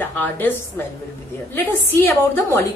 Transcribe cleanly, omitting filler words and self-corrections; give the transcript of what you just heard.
Hardest smell will be there. Let us see about the molecular.